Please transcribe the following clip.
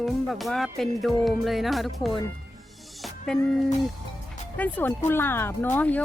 แบบว่าเป็นโดมเลยนะคะทุกคน เป็นสวนกุหลาบเนาะเยอะ